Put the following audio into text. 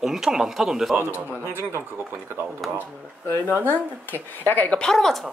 엄청 많다던데. 맞아. 홍진경 그거 보니까 나오더라. 열면은 이렇게 약간 이거 파로마처럼.